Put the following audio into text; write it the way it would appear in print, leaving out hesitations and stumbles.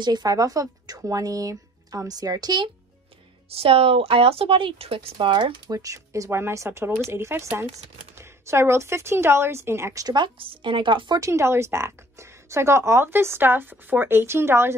A 5 off of 20 CRT. So I also bought a Twix bar, which is why my subtotal was 85 cents. So I rolled $15 in Extrabux and I got $14 back. So I got all of this stuff for $18.